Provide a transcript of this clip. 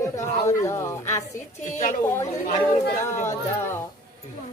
ରଜ ଆସିଛି ପହିଲୁ ରଜ।